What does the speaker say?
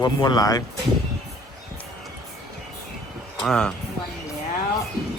ว่าม่วนหลาย ม่วนแล้ว